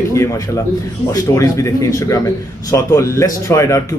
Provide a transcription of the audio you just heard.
देखी है माशाल्लाह, और स्टोरीज भी देखी इंस्टाग्राम में। So I thought let's try it out.